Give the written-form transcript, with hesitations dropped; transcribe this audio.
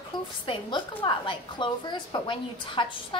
Poufs, they look a lot like clovers, but when you touch them,